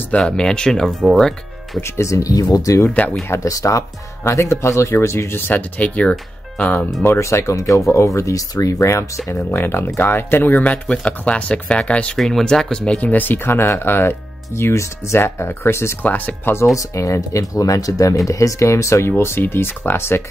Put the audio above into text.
The mansion of Rorik, which is an evil dude that we had to stop. I think the puzzle here was you just had to take your motorcycle and go over these three ramps and then land on the guy. Then we were met with a classic Fat Guy screen. When Zach was making this, he kind of used Chris's classic puzzles and implemented them into his game, so you will see these classic